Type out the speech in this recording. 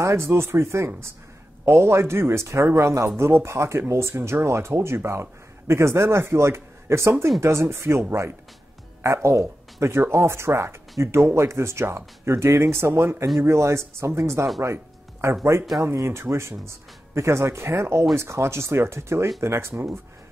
Besides those three things, all I do is carry around that little pocket Moleskine journal I told you about, because then I feel like if something doesn't feel right at all, like you're off track, you don't like this job, you're dating someone and you realize something's not right, I write down the intuitions because I can't always consciously articulate the next move.